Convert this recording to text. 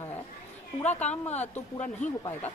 है। पूरा काम तो पूरा नहीं हो पाएगा।